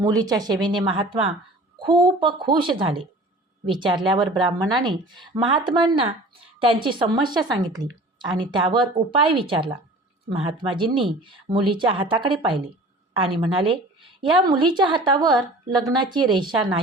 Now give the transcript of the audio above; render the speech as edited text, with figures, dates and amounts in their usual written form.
मुलीच्या सेवेने महात्मा खूप खुश झाले. विचारल्यावर ब्राह्मणाने महात्मांना त्यांची समस्या सांगितली आणि त्यावर उपाय विचारला. महात्माजींनी मुलीच्या हाताकडे पाहिले आणि म्हणाले, या मुलीच्या हातावर लग्नाची रेषा नाही.